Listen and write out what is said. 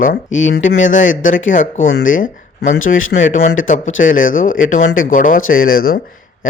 ఈ ఇంటి మీద ఇద్దరికీ హక్కు ఉంది. మంచు విష్ణు ఎటువంటి తప్పు చేయలేదు, ఎటువంటి గొడవ చేయలేదు.